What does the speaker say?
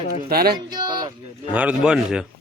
તારે? મારું તો બંધ છે.